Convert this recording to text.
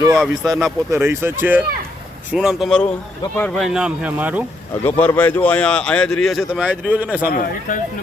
જો આ વિસ્તારના પોતે રહીશ જ છે. શું નામ તમારું? ગફારભાઈ નામ છે મારું. આ ગફારભાઈ જો અહીંયા જ રહીએ છે. તમે અહીંયા જ રહ્યો છો ને સામે? 28.